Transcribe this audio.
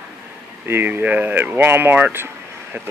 At Walmart, at the